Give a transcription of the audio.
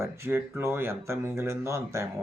బడ్జెట్లో ఎంత మిగిలిందో అంత అమౌంట్.